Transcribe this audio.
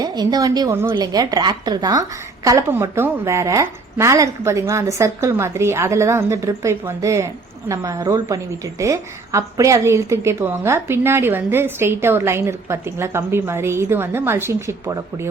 இந்த வண்டி ஒன்றும் இல்லைங்க, டிராக்டர் தான். கலப்பை மட்டும் வேற. மேலே இருக்குது பார்த்தீங்களா அந்த சர்க்கிள் மாதிரி, அதில் தான் வந்து ட்ரிப் பைப் வந்து நம்ம ரோல் பண்ணி விட்டுட்டு அப்படியே அதில் இழுத்துக்கிட்டே போவாங்க. பின்னாடி வந்து ஸ்ட்ரெயிட்டாக ஒரு லைன் இருக்குது பார்த்தீங்களா, கம்பி மாதிரி, இது வந்து மல்ச்சிங் ஷீட் போடக்கூடிய.